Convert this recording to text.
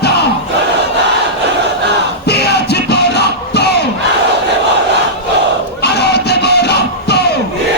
দিয়েছি তো রক্ত, আরো দেব রক্ত।